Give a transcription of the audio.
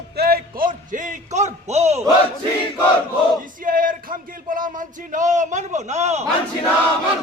করছি, করবো। করছি, করবো। ইসিআই এর খামখেয়াল পড়া মানছি না, মানবো না। মানছি না।